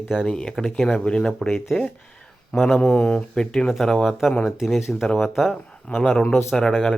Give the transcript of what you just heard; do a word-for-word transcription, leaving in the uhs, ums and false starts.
కానీ ఎక్కడికైనా వెళ్ళినప్పుడైతే మనము పెట్టిన తర్వాత, మనం తినేసిన తర్వాత మళ్ళీ రెండోసారి అడగాలి.